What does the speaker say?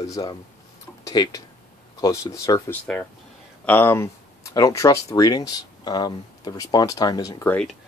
Was taped close to the surface there. I don't trust the readings. The response time isn't great.